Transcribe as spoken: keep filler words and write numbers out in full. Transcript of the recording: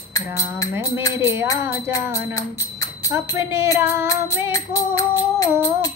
राम मेरे आ जाना। अपने राम को।